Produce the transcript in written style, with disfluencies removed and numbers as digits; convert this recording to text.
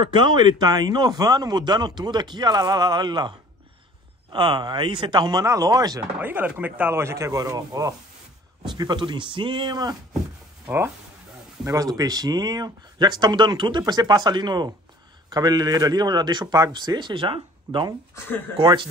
Porcão, ele tá inovando, mudando tudo aqui, olha lá, lá, lá, lá, lá. Ah, aí você tá arrumando a loja. Olha aí, galera, como é que tá a loja aqui agora, ó. Ó, os pipas tudo em cima. Ó, negócio do peixinho. Já que você tá mudando tudo, depois você passa ali no cabeleireiro ali, eu já deixo pago pra você, você já dá um corte.